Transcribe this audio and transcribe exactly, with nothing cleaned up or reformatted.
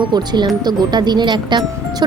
করছিলাম। তো গোটা দিনের একটা।